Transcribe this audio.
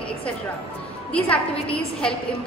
Etc. These activities help improve